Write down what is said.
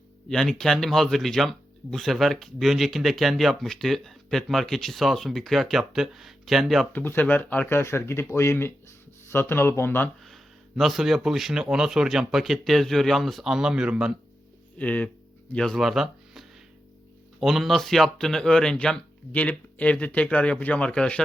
Yani kendim hazırlayacağım. Bu sefer bir öncekinde kendi yapmıştı. Pet marketçi sağ olsun bir kıyak yaptı. Kendi yaptı. Bu sefer arkadaşlar gidip o yemi satın alıp ondan nasıl yapılışını ona soracağım. Pakette yazıyor yalnız anlamıyorum ben yazılardan. Onun nasıl yaptığını öğreneceğim. Gelip evde tekrar yapacağım arkadaşlar.